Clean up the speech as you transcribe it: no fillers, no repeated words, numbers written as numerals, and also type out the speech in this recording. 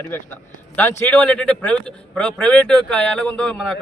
పర్యవేక్షణ. దాన్ని చేయడం వల్ల ఏంటంటే ప్రైవేటు ఎలాగుందో మన.